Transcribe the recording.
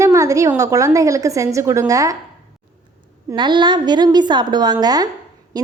இந்த மாதிரி உங்கள் குழந்தைகளுக்கு செஞ்சு கொடுங்க, நல்லா விரும்பி சாப்பிடுவாங்க.